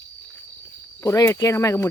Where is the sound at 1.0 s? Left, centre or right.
Centre.